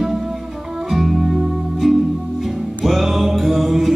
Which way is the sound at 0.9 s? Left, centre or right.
Centre.